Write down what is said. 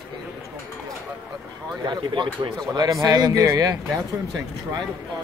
It's going to be a hard Gotta keep it in between. So let him have him there, yeah? That's what I'm saying. Try to park.